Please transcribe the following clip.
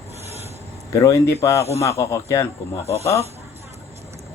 Pero hindi pa kumakokok yan. Kumakokok.